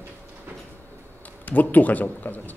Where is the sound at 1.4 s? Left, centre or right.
Left.